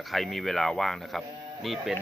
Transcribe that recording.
ใครมีเวลาว่างนะครับ นี่เป็น